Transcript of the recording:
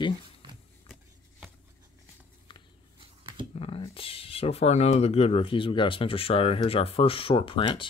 All right, so far none of the good rookies. We got a Spencer Strider. Here's our first short print.